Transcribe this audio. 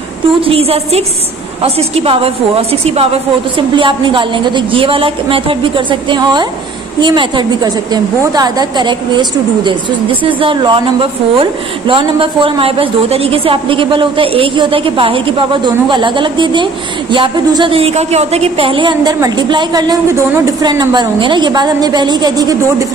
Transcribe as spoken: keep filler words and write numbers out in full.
two three za six और six की power four और सिक्स की पावर फोर तो सिंपली आप निकाल लेंगे। तो ये वाला मेथड भी कर सकते हैं और ये मेथड भी कर सकते हैं। Both are the correct ways to do this. So this is the law number four. Law number four हमारे पास दो तरीके से एप्लीकेबल होता है। एक ही होता है कि बाहर की पावर दोनों का अलग अलग दे दें, या फिर दूसरा तरीका क्या होता है कि पहले अंदर मल्टीप्लाई कर लें, उनके दोनों डिफरेंट नंबर होंगे ना। ये बात हमने पहले ही कह दी कि दो।